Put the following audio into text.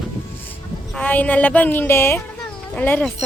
Hi, നല്ല ഭംഗിയുണ്ടേ, നല്ല രസം.